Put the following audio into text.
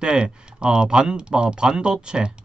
때 반도체.